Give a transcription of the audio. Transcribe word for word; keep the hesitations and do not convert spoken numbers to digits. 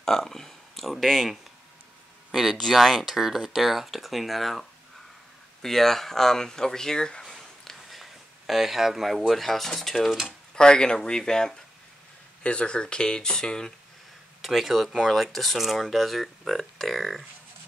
Um, oh dang. Made a giant turd right there. I have to clean that out. But yeah, um, over here, I have my Woodhouse's toad. Probably gonna revamp his or her cage soon to make it look more like the Sonoran Desert, but there.